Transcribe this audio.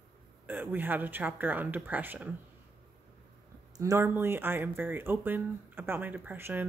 We had a chapter on depression. Normally, I am very open about my depression.